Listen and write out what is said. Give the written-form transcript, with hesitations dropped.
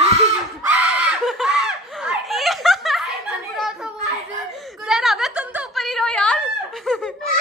जरा तुम तो ऊपर ही रहो यार।